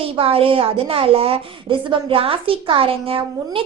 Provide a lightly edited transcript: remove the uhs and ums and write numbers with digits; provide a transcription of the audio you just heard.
செய்வாரு. அதனால ரிஷபம் ராசிக்காரங்க.